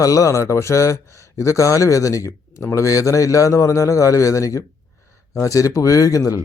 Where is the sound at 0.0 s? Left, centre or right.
Left.